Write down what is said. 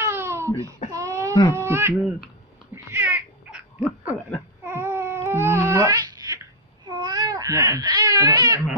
Wala na.